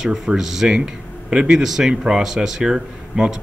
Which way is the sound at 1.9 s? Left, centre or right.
Centre.